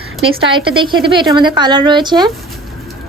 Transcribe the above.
Next আরেকটা দেখিয়ে দেবে, এটার মধ্যে কালার রয়েছে।